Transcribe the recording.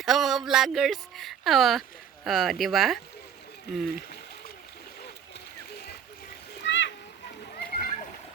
Ang mga vloggers. Oh, di ba?